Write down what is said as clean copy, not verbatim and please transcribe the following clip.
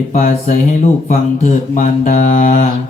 ปราศรัยให้ลูกฟังเถิดมารดา